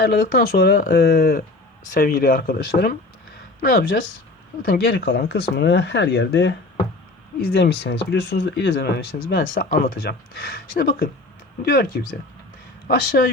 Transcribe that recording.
Ayarladıktan sonra sevgili arkadaşlarım, ne yapacağız? Zaten geri kalan kısmını her yerde izlemişsiniz, biliyorsunuz, izlememişsiniz, ben size anlatacağım. Şimdi bakın, diyor ki bize aşağı.